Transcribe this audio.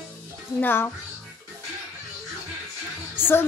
No. So.